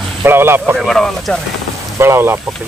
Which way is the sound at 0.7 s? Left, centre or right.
Centre.